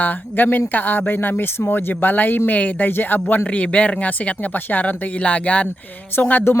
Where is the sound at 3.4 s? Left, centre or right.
Left.